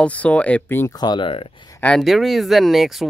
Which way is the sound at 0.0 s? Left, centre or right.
Left.